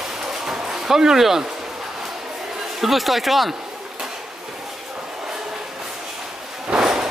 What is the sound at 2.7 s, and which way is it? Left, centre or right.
Speech, centre.